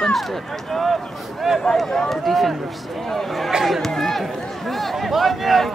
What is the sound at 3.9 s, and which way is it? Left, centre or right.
Speech, centre.